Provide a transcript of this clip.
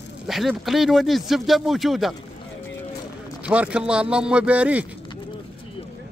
الحليب قليل وني الزبدة موجودة. تبارك الله، اللهم بارك.